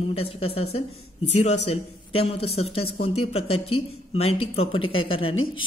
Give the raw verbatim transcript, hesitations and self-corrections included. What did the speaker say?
Moment असेल कसा असेल? झिरो असेल. त्यामुळे तो सबस्टन्स कोणत्याही प्रकारची मॅग्नेटिक प्रॉपर्टी काय करणार नाही.